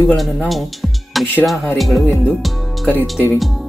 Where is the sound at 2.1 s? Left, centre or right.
Left.